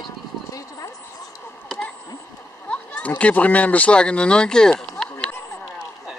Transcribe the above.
Een keeper in beslag en doe nog een keer.